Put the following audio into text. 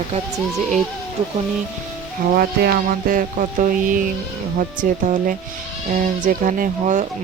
দেখাচ্ছি যে এইটুকুনি হাওয়াতে আমাদের কত হচ্ছে, তাহলে যেখানে।